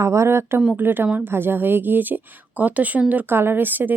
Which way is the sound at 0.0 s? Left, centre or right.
Right.